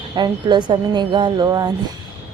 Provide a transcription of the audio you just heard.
And plus आम्ही निघालो आणि.